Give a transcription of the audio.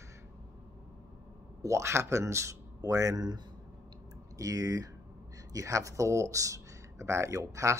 What happens when you have thoughts about your past?